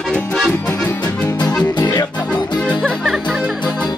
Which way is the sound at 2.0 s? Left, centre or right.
Centre.